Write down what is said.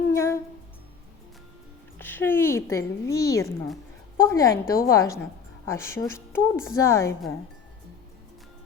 Вчитель, вірно. Погляньте уважно, а що ж тут зайве?